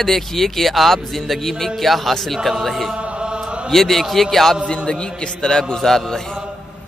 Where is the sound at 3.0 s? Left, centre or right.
Right.